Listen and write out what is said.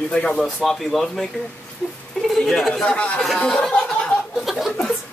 You think I'm a sloppy lovemaker? Yeah.